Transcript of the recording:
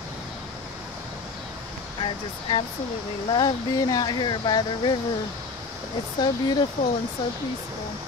I just absolutely love being out here by the river. It's so beautiful and so peaceful.